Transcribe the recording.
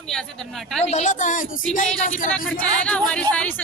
यहाँ से धरना हटा देंगे। गलत है तो सीबीआई का जितना खर्चा आएगा हमारी सारी।